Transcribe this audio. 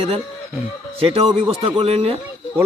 দেন, সেটাও ব্যবস্থা করলেন না।